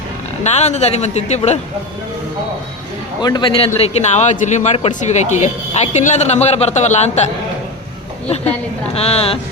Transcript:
ನಾನೊಂದು ದಾದಿ ಮಂದಿ ತಿಂತೀವಿ ಬಿಡು. ಉಂಡು ಬಂದಿನಿ ಅಂದ್ರೆ ಈಕಿ ನಾವ ಜಿಲ್ವಿ ಮಾಡಿ ಕೊಡ್ಸಿವಿ ಆಕಿಗೆ. ಆಕೆ ತಿನ್ಲ ಅಂದ್ರೆ ನಮಗಾರ ಬರ್ತಾವಲ್ಲ ಅಂತ. ಹಾಂ.